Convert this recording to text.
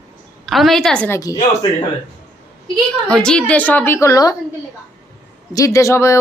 আলমারিতে আছে নাকি? ও জিদ দিয়ে সবই করলো, জিদ দিয়ে সব।